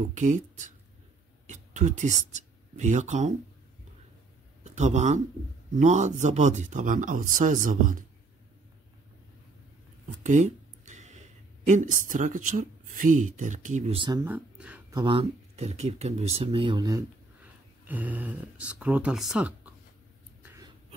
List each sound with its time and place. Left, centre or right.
0.1 s speech: right
4.6 s speech: right
10.2 s speech: right
14.2 s speech: centre
20.4 s a sound: centre